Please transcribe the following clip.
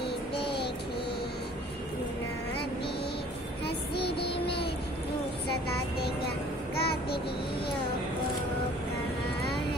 देखी मुनादी हश्र में यूं सदा देगा कादरियों को कहा।